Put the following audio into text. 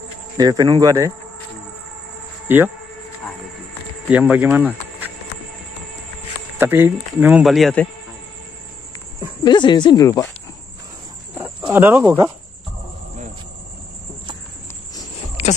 Depe penunggu ada, ya? Iyo? Ada juga. Yang bagaimana? Tapi memang baliat, ya? Bisa sini, sini dulu, Pak. Ada rokok kah?